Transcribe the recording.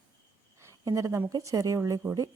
എന്നിട്ട് നമുക്ക് ചെറിയ ഉള്ളി കൂടി